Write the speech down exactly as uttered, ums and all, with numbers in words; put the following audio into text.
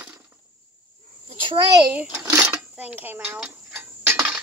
The tray thing came out.